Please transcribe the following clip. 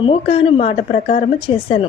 మెమూకాను మాట ప్రకారము చేసెను.